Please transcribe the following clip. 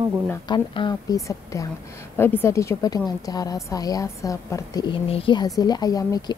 Menggunakan api sedang. Bisa dicoba dengan cara saya seperti ini. Iki hasilnya ayam iki.